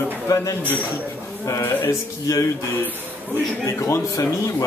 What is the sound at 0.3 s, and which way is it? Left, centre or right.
Speech, left.